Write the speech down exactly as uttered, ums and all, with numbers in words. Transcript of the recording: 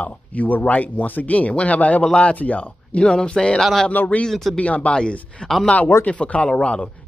You were right once again. When have I ever lied to y'all? You know what I'm saying? I don't have no reason to be unbiased. I'm not working for Colorado.